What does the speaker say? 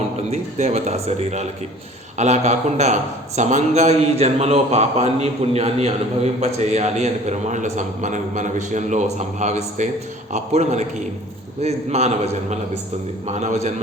ఉంటుంది దేవతా శరీరాలకి. అలా కాకుండా సమంగా ఈ జన్మలో పాపాన్ని పుణ్యాన్ని అనుభవింప చేయాలి అని పెరుమాళ్ళు మన విషయంలో సంభావిస్తే అప్పుడు మనకి మానవ జన్మ లభిస్తుంది. మానవ జన్మ.